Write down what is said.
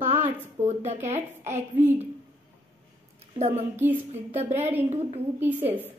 Parts. Both the cats agreed. The monkey split the bread into two pieces.